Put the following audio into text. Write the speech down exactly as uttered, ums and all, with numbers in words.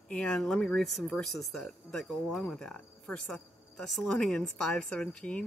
And let me read some verses that, that go along with that. First Thessalonians five seventeen.